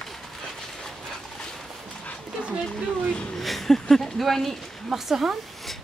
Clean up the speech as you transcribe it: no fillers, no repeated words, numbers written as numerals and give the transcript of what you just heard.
Doei. Do I need... Mag ze gaan?